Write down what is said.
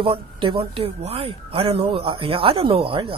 They want to, why? I don't know. I don't know.